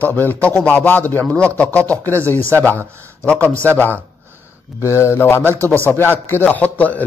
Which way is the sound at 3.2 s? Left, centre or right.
Left.